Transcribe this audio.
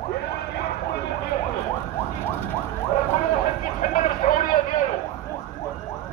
كل واحد كيتحمل المسؤولية ديالو.